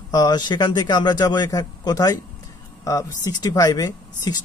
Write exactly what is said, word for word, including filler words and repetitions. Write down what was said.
সেখান থেকে আমরা যাব এখানে কোথায়, সিক্সটি ফাইভে। সিক্সটি।